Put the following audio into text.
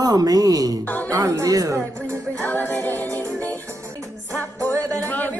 Oh man, I live. However do you need me? Hot boy, better.